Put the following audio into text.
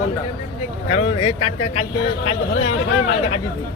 কারণ এই টাটকা কালকে ধরে আমি সবাই মালটা কাটিয়েছি।